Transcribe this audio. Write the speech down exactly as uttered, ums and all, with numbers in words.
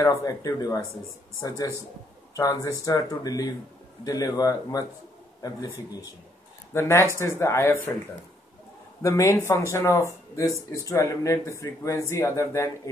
Of active devices such as transistor to deliver, deliver much amplification. The next is the I F filter. The main function of this is to eliminate the frequency other than